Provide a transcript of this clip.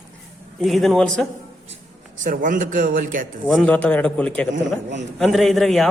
ಈಗ ಇದನ್ನ holes. Sir, ಒಂದಕ್ಕೆ ಹೋಲಿಕೆ ಆಗ್ತದೆ. ಒಂದು ಅಥವಾ ಎರಡು ಹೋಲಿಕೆ ಆಗುತ್ತಲ್ವ? ಅಂದ್ರೆ ಇದ್ರಾಗ ಯಾವ